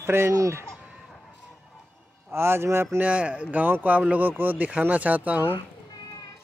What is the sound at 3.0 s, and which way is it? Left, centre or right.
Speech, centre.